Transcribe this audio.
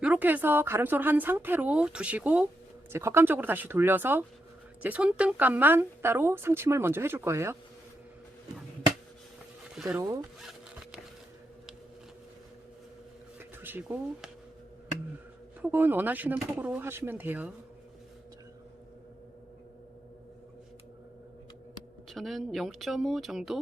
이렇게 해서 가름솔 한 상태로 두시고 이제 겉감 쪽으로 다시 돌려서 이제 손등감만 따로 상침을 먼저 해줄 거예요. 그대로 이렇게 두시고 폭은 원하시는 폭으로 하시면 돼요. 저는 0.5 정도.